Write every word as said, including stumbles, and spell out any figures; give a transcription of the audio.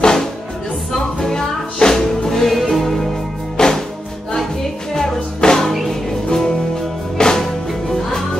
There's something I should do, like Icarus flying.